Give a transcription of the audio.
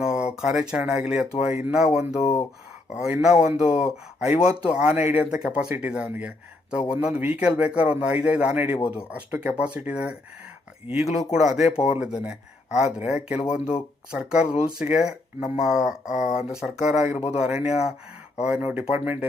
ಕಾರ್ಯಾಚರಣೆ ಆಗಲಿ ಅಥವಾ ಇನ್ನೂ ಒಂದು 50 ಆನೆ ಹಿಡಿಯೋಂಥ ಕೆಪಾಸಿಟಿ ಇದೆ ಅವನಿಗೆ. ಅಥವಾ ಒಂದೊಂದು ವೀಕಲ್ಲಿ ಬೇಕಾದ್ರೆ ಒಂದು ಐದೈದು ಆನೆ ಹಿಡಿಬೋದು, ಅಷ್ಟು ಕೆಪಾಸಿಟಿ ಇದೆ. ಈಗಲೂ ಕೂಡ ಅದೇ ಪವರ್ಲಿದ್ದಾನೆ. ಆದರೆ ಕೆಲವೊಂದು ಸರ್ಕಾರದ ರೂಲ್ಸಿಗೆ ನಮ್ಮ ಅಂದರೆ ಸರ್ಕಾರ ಆಗಿರ್ಬೋದು, ಅರಣ್ಯ ಏನು ಡಿಪಾರ್ಟ್ಮೆಂಟ್.